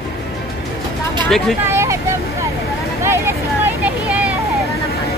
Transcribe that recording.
देख लीजिए। आया है दमकल, पहले से कोई नहीं आया है।